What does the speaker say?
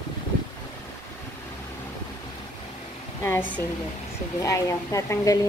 Ah, sige. Sige, ayaw. Tatanggalin.